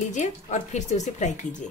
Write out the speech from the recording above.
लीजिए और फिर से उसे फ्राई कीजिए।